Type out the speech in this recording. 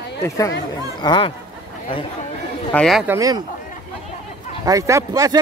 Están, ajá. Allá también. Ahí está, pase.